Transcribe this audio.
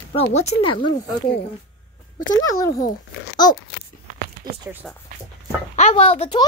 Bro, what's in that little hole? What's in that little hole? Oh, Easter stuff. Alright, well, the toy.